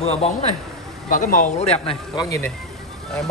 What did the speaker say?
Vừa bóng này và cái màu nó đẹp này, các bác nhìn này. Đấy,